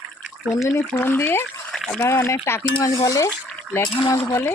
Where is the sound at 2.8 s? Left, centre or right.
Left.